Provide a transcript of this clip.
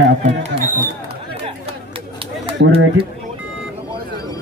ஒரு வெற்றி.